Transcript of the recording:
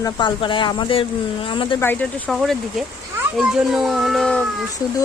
আমরা পালপাড়ায়, আমাদের বাড়িটা একটু শহরের দিকে, এই জন্য হলো শুধু।